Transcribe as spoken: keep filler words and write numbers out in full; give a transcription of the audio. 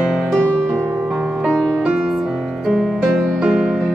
(no speech)